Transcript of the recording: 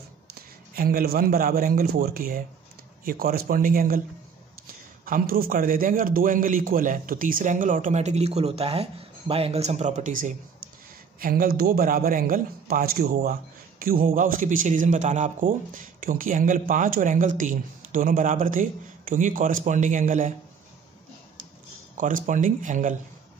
Angle 1 बराबर angle 4 की है, ये कॉरस्पॉन्डिंग एंगल। हम प्रूफ कर देते हैं अगर दो एंगल इक्वल है तो तीसरा angle automatically equal होता है by angle sum property से। एंगल 2 बराबर एंगल 5 क्यों होगा, क्यों होगा उसके पीछे रीज़न बताना आपको, क्योंकि एंगल 5 और एंगल 3 दोनों बराबर थे, क्योंकि कॉरस्पॉन्डिंग एंगल है, कॉरस्पॉन्डिंग एंगल।